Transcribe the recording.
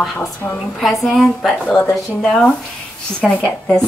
Housewarming present, but little does she know, she's gonna get this.